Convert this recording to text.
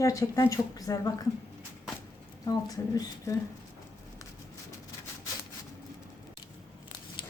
Gerçekten çok güzel bakın. Altı üstü.